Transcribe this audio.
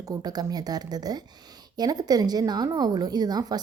கூட்டம் கம்மியாக தான் இருந்தது. எனக்கு தெரிஞ்சு நானும் அவளும் இதுதான் ஃபஸ்ட்.